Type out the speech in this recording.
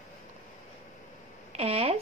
S.